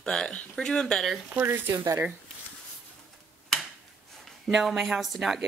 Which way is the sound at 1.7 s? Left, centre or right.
Right.